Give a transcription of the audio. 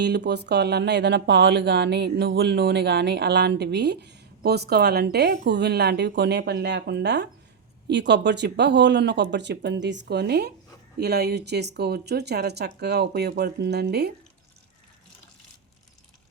నీళ్ళు పోసుకోవాలన్నా ఏదైనా పాలు కానీ నువ్వుల నూనె కానీ అలాంటివి పోసుకోవాలంటే కువ్విన్ లాంటివి కొనే పని లేకుండా ఈ కొబ్బరి చిప్ప, హోల్ ఉన్న కొబ్బరి చిప్పని తీసుకొని ఇలా యూజ్ చేసుకోవచ్చు. చాలా చక్కగా ఉపయోగపడుతుందండి.